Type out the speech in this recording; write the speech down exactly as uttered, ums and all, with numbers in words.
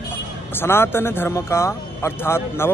सनातन धर्म का अर्थात नव।